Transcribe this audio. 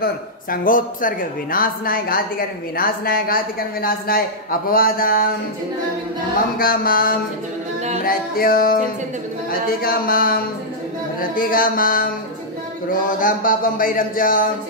संगोपसर्ग विनाशनाय घातिकर्म विनाशनाय घातिकर्म विनाशनाय अपवादम मम कामं मृत्यु अतिकामं रतिकामं क्रोधं पापं वैरं च।